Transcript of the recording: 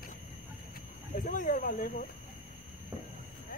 Ese va a llegar más lejos.